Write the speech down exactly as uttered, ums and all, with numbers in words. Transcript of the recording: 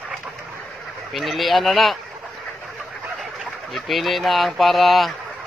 Pinilian na na. Ipili na ang para.